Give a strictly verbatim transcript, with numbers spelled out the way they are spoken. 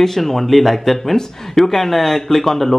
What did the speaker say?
Only like that means you can uh, click on the